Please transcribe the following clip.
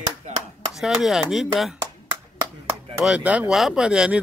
Esa Arianita. Oye, está guapa, Arianita.